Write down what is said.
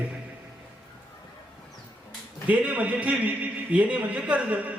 देणे म्हणजे ठेवी, येणे म्हणजे कर्ज.